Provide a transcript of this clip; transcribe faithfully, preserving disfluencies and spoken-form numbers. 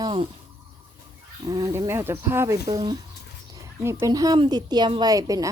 น้อง อ่าเดี๋ยวแมวจะพาไปเบิง นี่เป็นห้ำที่เตรียมไว้เป็น